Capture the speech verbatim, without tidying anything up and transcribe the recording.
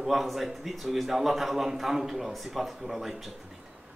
Уағыз айтты дейді. Сол кезде Алла тағаланы тану туралы, сипаты туралы айтып жатты дейді.